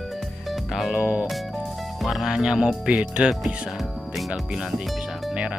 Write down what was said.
Kalau warnanya mau beda bisa, tinggal pilih nanti, bisa merah.